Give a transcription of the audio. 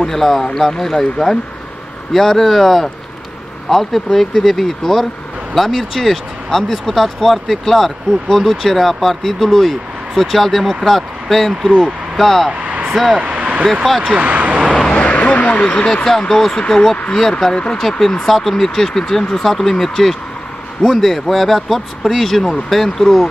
La noi, la Iugani. Iar alte proiecte de viitor, la Mircești am discutat foarte clar cu conducerea Partidului Social Democrat pentru ca să refacem drumul județean 208 ieri, care trece prin satul Mircești, prin centrul satului Mircești, unde voi avea tot sprijinul pentru